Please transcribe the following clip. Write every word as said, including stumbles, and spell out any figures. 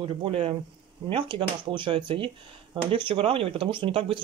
Более мягкий ганаш получается и легче выравнивать, потому что не так быстро.